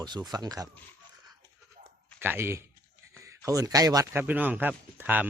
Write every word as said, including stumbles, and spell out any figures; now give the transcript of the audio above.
สู่ฟังครับ ไก่ เขาเอิ้นไก่วัดครับพี่น้องครับทำ